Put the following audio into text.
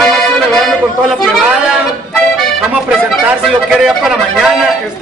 Celebrando con toda la plebada. Vamos a presentar, si Dios quiere, ya para mañana.